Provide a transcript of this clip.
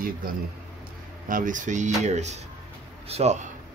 Done. I have this for years. So.